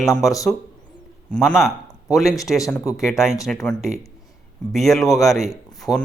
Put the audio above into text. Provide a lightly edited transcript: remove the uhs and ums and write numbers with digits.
Numbers, మన polling స్టేషన్కు కేటాయించినటువంటి బిఎల్ఓ గారి ఫోన్.